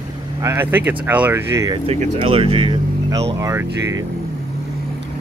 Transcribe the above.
I think it's LRG. I think it's LRG. LRG.